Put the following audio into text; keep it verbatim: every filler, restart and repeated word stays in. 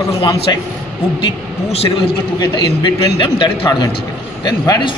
One side, put the two cerebral hemispheres together, in between them that is third ventricle. Then where is